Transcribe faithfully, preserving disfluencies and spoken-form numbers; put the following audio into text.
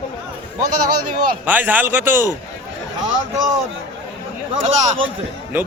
বল দাদা, কত দিবি বল? ভাই, ঝাল কত? দাদা।